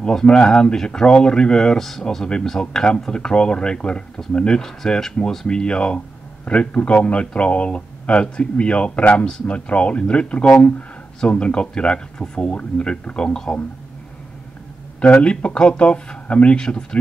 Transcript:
Was wir auch haben, ist ein Crawler Reverse, also wie man es halt kennt von den Crawler-Regler, dass man nicht zuerst muss via Retourgang neutral, via Brems neutral in Retourgang, sondern geht direkt von vor in Retourgang kann. Der Lipo Cutoff haben wir eingestellt auf